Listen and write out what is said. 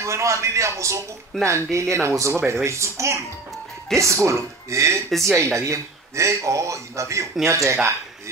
We no andilia mũsũngũ? Nandĩlĩe na mũsũngũ, by the way. Sukulu? Ti sukulu. Ĩĩ. Ĩsu ya interview. Ĩĩ, oh, interview. Nĩyo teka.